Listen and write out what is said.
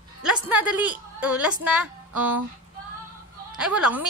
Last na, dali. Oh, last na. Oh. Ay, walang.